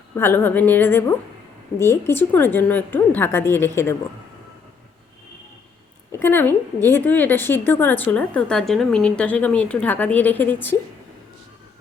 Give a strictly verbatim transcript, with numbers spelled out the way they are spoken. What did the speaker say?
ভালোভাবে নেড়ে দেব, দিয়ে কিছুক্ষণের জন্য একটু ঢাকা দিয়ে রেখে দেব। এখানে আমি যেহেতু এটা সিদ্ধ করা ছোলা, তো তার জন্য মিনিট দশেক আমি একটু ঢাকা দিয়ে রেখে দিচ্ছি।